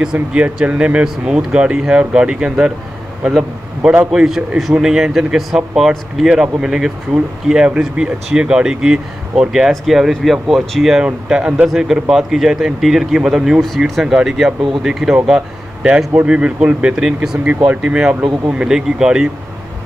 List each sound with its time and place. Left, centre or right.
0.0 s speech: centre
4.1 s speech: centre